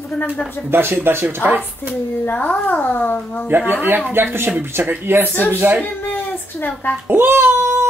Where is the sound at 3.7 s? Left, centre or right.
Right.